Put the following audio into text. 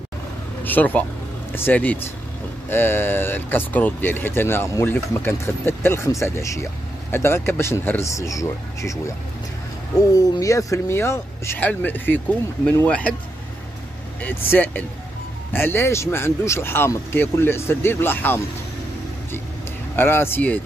الشرفة ساليت الكاسكروت ديالي، حيت أنا مولف ما كنتغدى حتى ل5 د العشية، هذا غير باش نهرس الجوع شي شوية. و100% شحال فيكم من واحد تسائل علاش ما عندوش الحامض، كياكل السردين بلا حامض؟ راه سيادي.